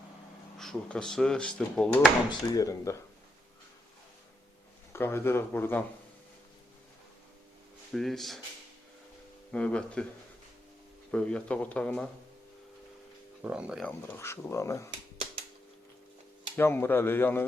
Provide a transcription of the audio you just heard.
Şulkası, stipolu hamısı yerində. Qayıdırıq buradan. Biz növbəti böyük yataq otağına. Buranı da yandıraq işıqlarını. Yanmır hələ, yanır.